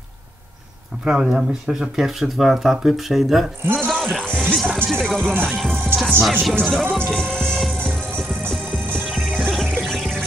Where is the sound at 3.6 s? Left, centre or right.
Right.